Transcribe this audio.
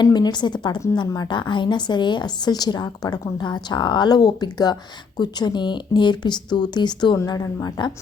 10 minutes అయితే పడుతుందన్నమాట. అయినా సరే అస్సలు చిరాకు పడకుండా చాలా ఓపికగా కూర్చొని నేర్పిస్తూ తీస్తూ ఉన్నాడనమాట.